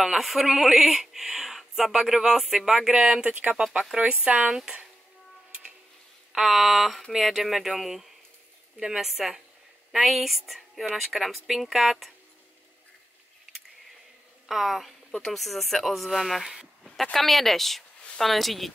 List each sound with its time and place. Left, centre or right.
0.0 s speech: centre
2.9 s speech: right
4.5 s speech: centre
6.3 s a woman's voice: centre
9.0 s speech: centre
14.5 s speech: centre
16.8 s speech: centre